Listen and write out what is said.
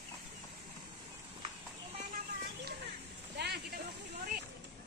Mau main apa lagi, Mak? Dah, kita mau ke Cimory.